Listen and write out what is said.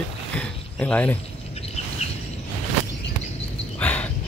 Yang lain nih.